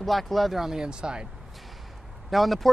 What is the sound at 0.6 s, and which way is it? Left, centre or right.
Speech, centre.